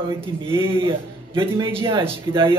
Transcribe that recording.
8h30, de 8h30 em diante, que daí